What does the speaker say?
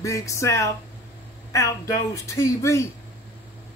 Big South Outdoors TV.